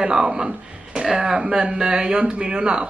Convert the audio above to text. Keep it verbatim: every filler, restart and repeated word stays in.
Hela armen. Eh, men jag är inte miljonär.